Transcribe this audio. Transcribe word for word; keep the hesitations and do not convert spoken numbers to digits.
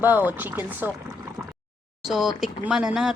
O chicken soup. So, tikman na natin.